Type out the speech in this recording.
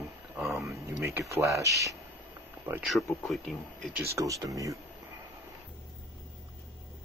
You make it flash. By triple clicking, it just goes to mute.